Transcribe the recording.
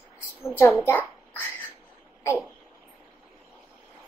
Aspoň.